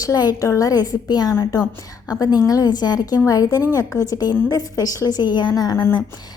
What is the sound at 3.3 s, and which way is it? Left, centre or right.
A woman's voice, left.